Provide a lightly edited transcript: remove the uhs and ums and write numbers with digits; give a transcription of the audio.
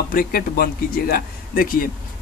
Bracket बंद कीजिएगा। देखिए।